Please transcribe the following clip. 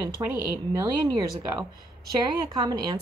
28 million years ago, sharing a common